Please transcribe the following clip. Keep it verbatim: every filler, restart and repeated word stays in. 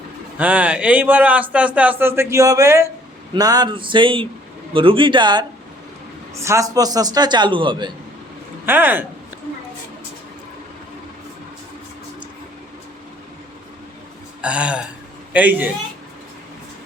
হ্যাঁ, এইবার আস্তে আস্তে আস্তে আস্তে কি হবে না, সেই রুগীটার শ্বাস প্রশ্বাসটা চালু হবে। হ্যাঁ, হ্যাঁ, এই যে।